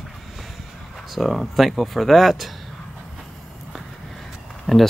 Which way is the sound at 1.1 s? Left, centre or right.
Centre.